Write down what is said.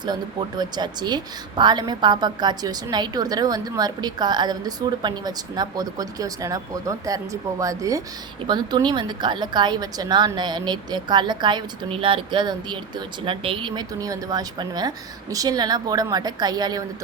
வந்து போட்டு வச்சாச்சு. பாலுமே பாப்பாவுக்கு காய்ச்சி வச்சுட்டு நைட்டு ஒரு தடவை வந்து மறுபடியும் அதை வந்து சூடு பண்ணி வச்சுட்டோன்னா போதும், கொதிக்க வச்சிட்டோன்னா போதும், தெரிஞ்சு போகாது. இப்போ வந்து துணி வந்து காலைல காய வச்சேன்னா, நேற்று காலைல காய வச்ச துணிலாம் இருக்குது, அதை வந்து எடுத்து வச்சுனா டெய்லியுமே துணி வந்து வாஷ் பண்ணுவேன். மிஷின்லலாம் போட மாட்டேன், கையாலே வந்து.